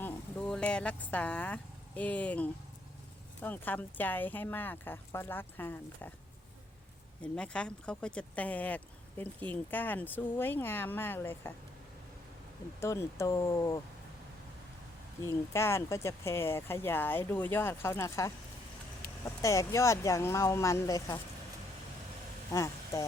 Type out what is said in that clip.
ดูแลรักษาเอง ต้องทำใจให้มากค่ะ เพราะรักห่านค่ะ เห็นไหมคะเขาก็จะแตกเป็นกิ่งก้านสวยงามมากเลยค่ะ เป็นต้นโต กิ่งก้านก็จะแผ่ขยายดูยอดเขานะคะ ก็แตกยอดอย่างเมามันเลยค่ะ แต